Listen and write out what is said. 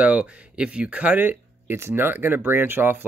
So if you cut it, it's not going to branch off.